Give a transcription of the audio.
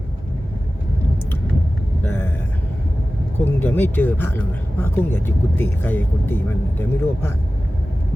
แต่ คงจะไม่เจอพระหรอกนะพระคงจะอยู่กุฏิใครกุฏิมัน แต่ไม่รู้ว่าพระ